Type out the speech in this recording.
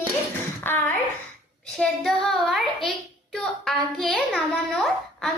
আর সেদ্ধ হওয়ার একটু আগে নামানোর।